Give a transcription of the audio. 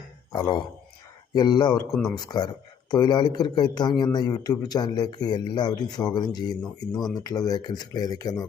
Hello, എല്ലാവർക്കും നമസ്കാരം. തൊഴിലാളിക്കൊരു കൈത്താങ്ങി എന്ന യൂട്യൂബ് ചാനലിലേക്ക് എല്ലാവരും സ്വാഗതം ചെയ്യുന്നു. ഇന്ന് വന്നിട്ടുള്ള വേക്കൻസികൾ ഏതൊക്കെയാണെന്ന്.